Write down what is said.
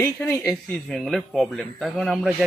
এইখানেই SC east বেঙ্গলের problem. তার কারণ আমরা জানি।